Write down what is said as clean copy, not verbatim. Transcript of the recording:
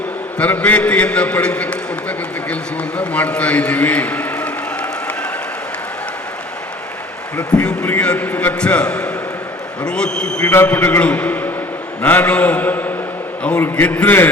ತರಬೇತಿಯನ್ನ ಕೊಡ್ತಕ್ಕಂಥ ಕೆಲಸವನ್ನ ಮಾಡ್ತಾ ಇದ್ದೀವಿ. ಪ್ರತಿಯೊಬ್ಬರಿಗೆ 10 ಲಕ್ಷ, 60 ಕ್ರೀಡಾಪಟುಗಳು. ನಾನು ಅವರು ಗೆದ್ರೆ.